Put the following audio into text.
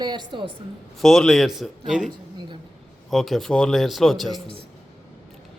లేయర్స్తో వస్తుంది. Four layers ఇది. ఇదిగోండి. ఓకే, ఫోర్ లేయర్స్లో వచ్చేస్తుంది.